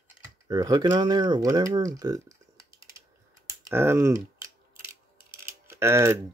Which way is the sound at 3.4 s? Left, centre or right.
Centre.